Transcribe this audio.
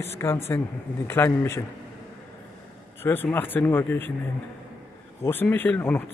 Bis ganz hinten, in den kleinen Michel. Zuerst um 18 Uhr gehe ich in den großen Michel und um